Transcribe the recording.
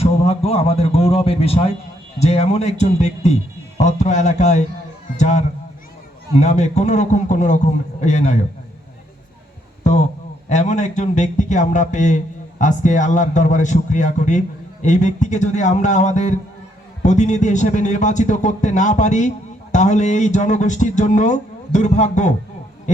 সৌভাগ্য, আমাদের গৌরবের বিষয় যে এমন একজন ব্যক্তি অত্র এলাকায় যার নামে কোনো রকম ইয়ে নাই, তো এমন একজন ব্যক্তিকে আমরা পেয়ে আজকে আল্লাহর দরবারে শুকরিয়া করি। এই ব্যক্তিকে যদি আমরা আমাদের প্রতিনিধি হিসেবে নির্বাচিত করতে না পারি, তাহলে এই জনগোষ্ঠীর জন্য দুর্ভাগ্য।